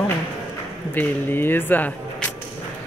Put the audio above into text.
Beleza.